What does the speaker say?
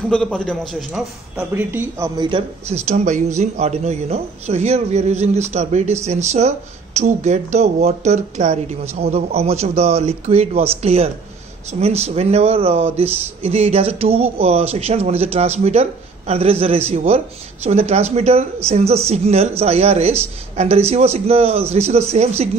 Welcome to the project demonstration of turbidity meter system by using Arduino Uno. So here we are using this turbidity sensor to get the water clarity, means how much of the liquid was clear. So means whenever it has a two sections, one is a transmitter and there is a receiver. So when the transmitter sends a signal, the IRS, and the receiver signal receives the same signal.